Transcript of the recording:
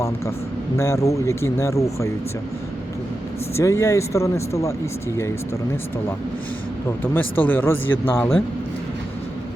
Планках, які не рухаються. З цієї сторони стола і з тієї сторони стола. Тобто ми столи роз'єднали.